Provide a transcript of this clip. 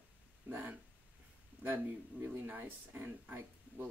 then that'd be really nice, and I will